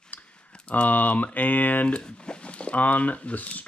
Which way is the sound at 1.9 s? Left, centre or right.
Left.